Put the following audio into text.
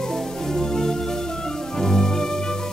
(no speech)